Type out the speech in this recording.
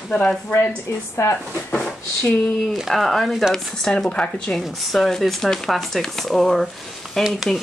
That I've read is that she only does sustainable packaging, so there's no plastics or anything.